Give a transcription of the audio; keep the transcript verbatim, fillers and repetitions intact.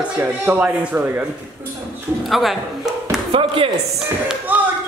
It's good. The lighting's really good. Okay. Focus! Look!